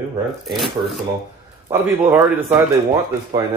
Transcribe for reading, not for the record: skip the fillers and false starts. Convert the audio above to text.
Right? And personal. A lot of people have already decided they want this by now.